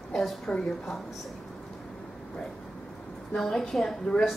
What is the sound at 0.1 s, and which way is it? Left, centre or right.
Speech, centre.